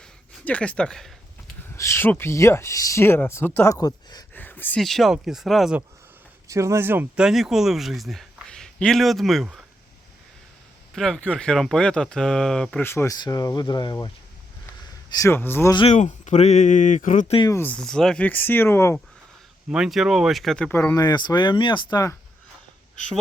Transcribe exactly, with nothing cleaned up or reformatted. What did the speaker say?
Якось так. Щоб я ще раз отак от всі чалки сразу в чернозем, та ніколи в жизни. Еле одмив. Прям керхером по этот э, пришлось э, выдраивать. Все, зложив, прикрутив, зафіксував. Монтировочка тепер у неї своє место.